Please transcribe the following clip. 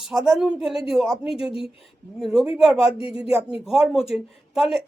সাদা নুন ফেলে দিয়েও আপনি যদি রবিবার বাদ দিয়ে যদি আপনি ঘর মোছেন, তাহলে।